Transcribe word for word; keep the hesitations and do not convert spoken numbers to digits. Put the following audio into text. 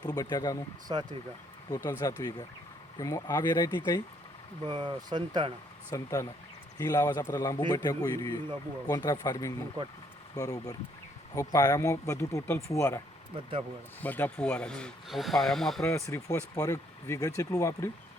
આપણું બટાકાનું? સાત વીઘા. ટોટલ સાત વીઘા. એમાં આ વેરાયટી કઈ? બ- સંતાના. સંતાના. હિલ આવે છે આપણે, લાંબુ બટાકું એ રહ્યું. લાંબુ આવે. કોન્ટ્રાક્ટ ફાર્મિંગમાં. કોટ. બરોબર. હવે પાયામાં બધું ટોટલ ફુવારા? બધા ફુવારા. બધા ફુવારા છે. હવે પાયામાં આપણે શ્રીફોસ પર વીઘે કેટલું વાપર્યું?